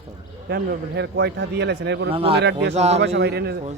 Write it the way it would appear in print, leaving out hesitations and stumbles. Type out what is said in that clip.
কেমন হের কয়টা দিয়ে লাইছেন? এরপরে না, পোলের দিয়ে শঙ্কর বাসা বাইরে।